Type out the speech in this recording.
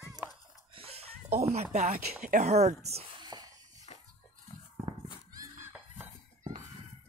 Oh, my back. It hurts.